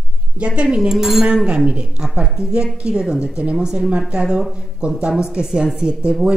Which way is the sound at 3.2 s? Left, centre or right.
Right.